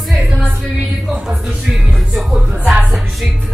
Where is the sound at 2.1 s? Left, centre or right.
Centre.